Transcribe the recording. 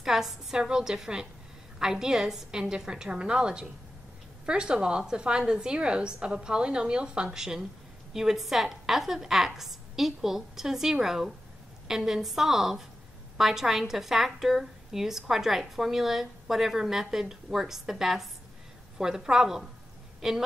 Discuss several different ideas and different terminology. First of all, to find the zeros of a polynomial function, you would set f of x equal to 0 and then solve by trying to factor, use quadratic formula, whatever method works the best for the problem. In